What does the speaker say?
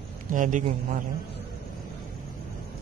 જા દીગું મારે.